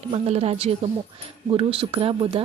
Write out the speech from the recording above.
మంగళ రాజయోగము. గురు, శుక్ర, బుధ.